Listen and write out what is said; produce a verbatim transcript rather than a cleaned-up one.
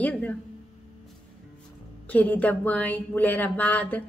Querida mãe, mulher amada,